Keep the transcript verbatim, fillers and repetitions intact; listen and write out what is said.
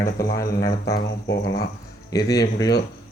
நடத்தலாம், இல்லை நடத்தாமல் போகலாம். எது எப்படியோ.